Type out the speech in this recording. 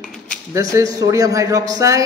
This is sodium hydroxide.